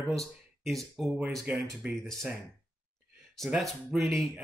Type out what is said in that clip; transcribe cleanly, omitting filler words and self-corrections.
Is always going to be the same. So that's really